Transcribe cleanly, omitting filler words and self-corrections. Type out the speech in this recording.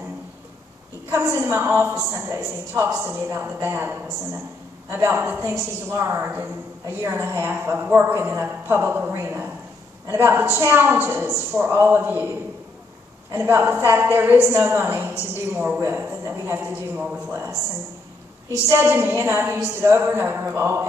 And he comes into my office some days and he talks to me about the battles and about the things he's learned in a year and a half of working in a public arena, and about the challenges for all of you, and about the fact there is no money to do more with and that we have to do more with less. And he said to me, and I've used it over and over